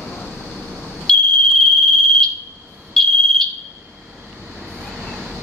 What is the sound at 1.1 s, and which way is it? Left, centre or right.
Smoke detector, centre.